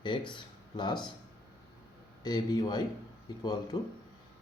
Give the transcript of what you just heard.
X plus a b y equal to.